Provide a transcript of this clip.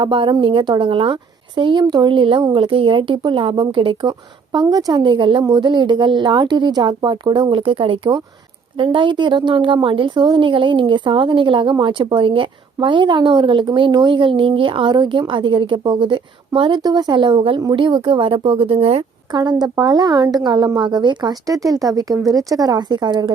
வியாபாரம் நீங்கள் தொடங்கலாம். செய்யும் தொழிலில் உங்களுக்கு இரட்டிப்பு லாபம் கிடைக்கும். பங்கு சந்தைகளில் முதலீடுகள், லாட்டரி ஜாக்பாட் கூட உங்களுக்கு கிடைக்கும். 2024ஆம் ஆண்டில் சோதனைகளை நீங்கள் சாதனைகளாக மாற்ற போகிறீங்க. வயதானவர்களுக்குமே நோய்கள் நீங்கி ஆரோக்கியம் அதிகரிக்க போகுது. மருத்துவ செலவுகள் முடிவுக்கு வரப்போகுதுங்க. கடந்த பல ஆண்டு காலமாகவே கஷ்டத்தில் தவிக்கும் விருச்சக ராசிக்காரர்கள்.